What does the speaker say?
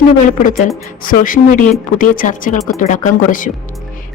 വെളിപ്പെടുത്തൽ സോഷ്യൽ മീഡിയയിൽ പുതിയ ചർച്ചകൾക്ക് തുടക്കം കുറിച്ചു.